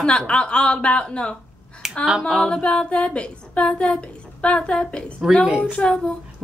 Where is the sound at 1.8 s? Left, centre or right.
Centre.